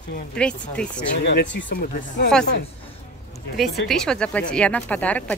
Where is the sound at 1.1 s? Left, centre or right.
Left.